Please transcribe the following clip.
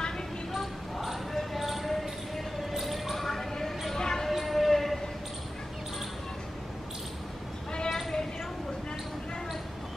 ठीक हो?